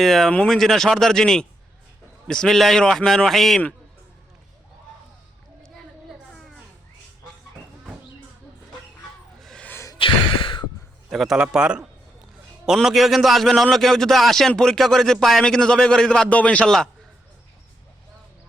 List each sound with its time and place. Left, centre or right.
0.0 s speech: centre
9.4 s gasp: centre
10.0 s sigh: left
11.1 s a man's voice: centre
11.3 s a man's voice: centre